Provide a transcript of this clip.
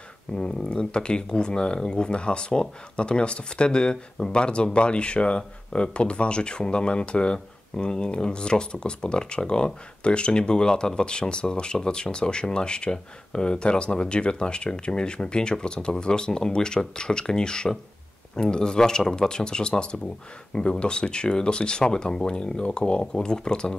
Takie ich główne hasło. Natomiast wtedy bardzo bali się podważyć fundamenty wzrostu gospodarczego. To jeszcze nie były lata 2000, zwłaszcza 2018, teraz nawet 19, gdzie mieliśmy 5% wzrost. On był jeszcze troszeczkę niższy. Zwłaszcza rok 2016 był dosyć słaby, tam było około 2%